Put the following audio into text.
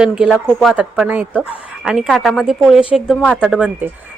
कणकेला खूप वातटपणा येतो आणि काटामध्ये पोळी अशी एकदम वातड बनते.